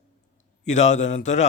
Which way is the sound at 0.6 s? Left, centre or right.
Left.